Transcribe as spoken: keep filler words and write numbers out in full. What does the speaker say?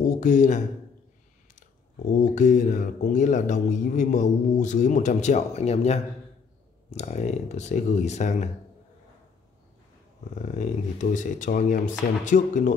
Ok này. Ok là có nghĩa là đồng ý với em u dưới một trăm triệu anh em nhé. Đấy, tôi sẽ gửi sang này. Đấy, thì tôi sẽ cho anh em xem trước cái nội.